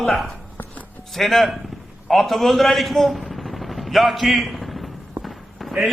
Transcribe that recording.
Seni otib o'ldiraylikmi yoki?